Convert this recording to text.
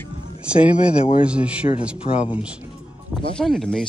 So anybody that wears this shirt has problems. I find it amazing.